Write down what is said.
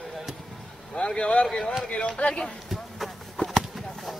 Va arquero, va arquero, va arquero. Al arquero.